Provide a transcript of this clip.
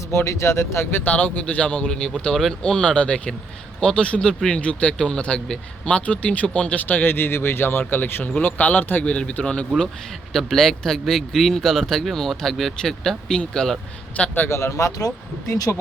Body যাদের থাকবে তারাও কিন্তু জামাগুলো নিয়ে পড়তে পারবেন। ওড়নাটা দেখেন কত সুন্দর প্রিন্টযুক্ত একটা ওড়না থাকবে। মাত্র 350 টাকায় দিয়ে দেবো এই জামার কালেকশনগুলো। কালার থাকবে এটার ভিতরে অনেকগুলো, একটা ব্ল্যাক থাকবে, গ্রিন কালার থাকবে এবং থাকবে হচ্ছে একটা পিঙ্ক কালার, চারটা কালার মাত্র 300।